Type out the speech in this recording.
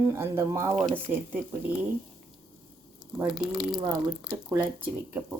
அந்த மாவோடு சேர்த்து இப்படி வடிவாக விட்டு குழச்சி வைக்க போகிறோம்.